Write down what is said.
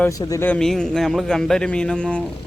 ആവശ്യത്തിൽ മീൻ നമ്മൾ കണ്ടൊരു മീനൊന്നും.